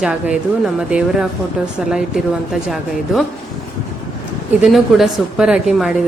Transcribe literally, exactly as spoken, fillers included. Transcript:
ಜಾಗ ಇದು. ನಮ್ಮ ದೇವರ ಫೋಟೋಸ್ ಎಲ್ಲ ಇಟ್ಟಿರುವಂತ ಜಾಗ ಇದು. ಇದನ್ನು ಕೂಡ ಸೂಪರ್ ಆಗಿ ಮಾಡಿದ್ದಾರೆ.